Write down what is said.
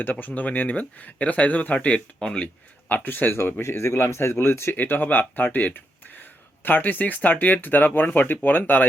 যেটা পছন্দ হবে নিয়ে নেবেন। এটা সাইজ হবে 38 অনলি, 38 সাইজ হবে। বেশি যেগুলো আমি সাইজ বলে দিচ্ছি, এটা হবে 38, 36, 38 যারা পড়েন, 40 পড়েন তারা।